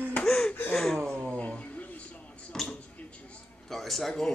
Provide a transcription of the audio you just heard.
Oh. All right, so I go.